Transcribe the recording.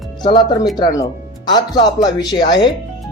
चला तर मित्रांनो, आजचा आपला विषय आहे.